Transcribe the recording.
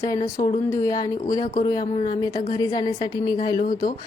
आहे ना सोडून देऊया आणि उद्या करूया म्हणून आम्ही आता घरी जाण्यासाठी निघालो होतो.